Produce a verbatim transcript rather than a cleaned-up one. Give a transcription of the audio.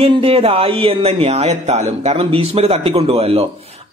അന്യന്റേതായി എന്ന ന്യായത്താലും, കാരണം ഭീഷ്മര് തട്ടിക്കൊണ്ടുപോയല്ലോ.